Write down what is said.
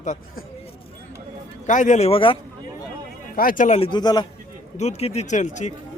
काय दिलंय वगार? काय चलाली दुधाला? दूध किती चल चीक?